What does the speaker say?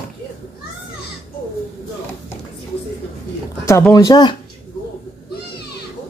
Tá bom já?